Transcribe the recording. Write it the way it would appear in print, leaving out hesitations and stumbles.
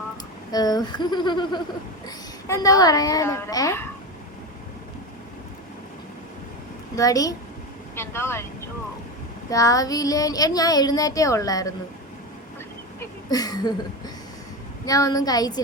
എന്താ പറയാന്? എന്തുവാടി? എന്തോ കഴിച്ചു? രാവിലെ ഞാൻ എഴുന്നേറ്റേ ഉള്ളായിരുന്നു. ഞാൻ ഒന്നും കഴിച്ചില്ല.